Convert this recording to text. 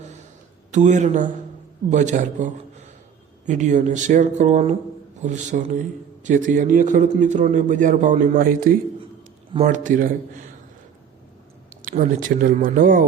તુવેરના બજાર ભાવ. વિડીયોને શેર કરવાનું ભૂલશો નહીં, જેથી અન્ય ખેડૂત મિત્રોને બજાર ભાવની માહિતી મળતી રહે. અને ચેનલમાં નવા